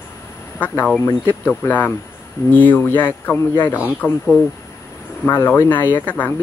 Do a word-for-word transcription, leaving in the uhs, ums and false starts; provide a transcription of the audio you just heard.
Bắt đầu mình tiếp tục làm nhiều giai công giai đoạn công phu. Mà loại này các bạn biết.